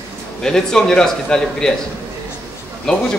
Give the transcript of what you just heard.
Да и лицом не раз кидали в грязь. Но вы же